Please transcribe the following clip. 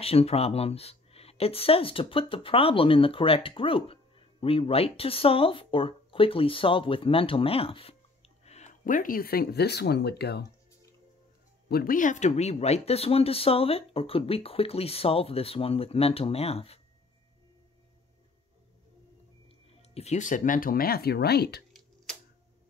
Problems. It says to put the problem in the correct group. Rewrite to solve or quickly solve with mental math. Where do you think this one would go? Would we have to rewrite this one to solve it, or could we quickly solve this one with mental math? If you said mental math, you're right.